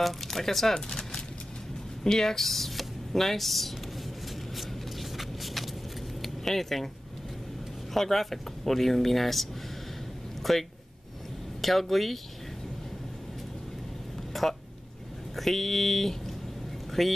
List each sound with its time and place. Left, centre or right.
0.0 s speech: centre
0.7 s a sound: left
2.0 s speech: centre
2.4 s speech: centre
5.1 s vehicle: centre
6.2 s speech: centre
7.9 s speech: centre
10.5 s speech: centre
14.3 s speech: centre